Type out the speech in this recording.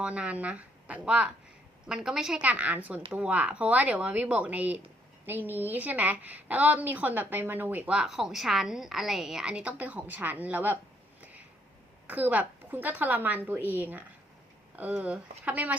อนานนะ แต่ว่า มันก็ไม่ใช่การอ่านส่วนตัว เพราะว่าเดี๋ยวมาวิบอกในนี้ใช่ไหม แล้วก็มีคนแบบไปมโนอีกว่าของฉันอะไรอย่างเงี้ย อันนี้ต้องเป็นของฉัน แล้วแบบ คือแบบคุณก็ทรมานตัวเองอะ เออ ถ้าไม่มา